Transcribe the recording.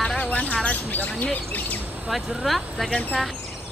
Haaraa waan haaraa isin qabannee isin dhufaa jirra. Sagantaa.